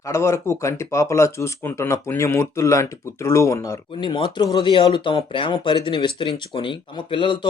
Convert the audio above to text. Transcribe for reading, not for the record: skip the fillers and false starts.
కడవరకు కంటి పాపలా చూసుకుంటున్న పుణ్యమూర్తుల్లాంటి పుత్రులు ఉన్నారు. కొన్ని మాతృహృదయాలు తమ ప్రేమ పరిధిని విస్తరించుకొని తమ పిల్లలతో